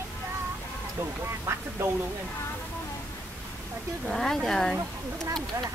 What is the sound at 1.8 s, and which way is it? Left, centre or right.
Speech, right.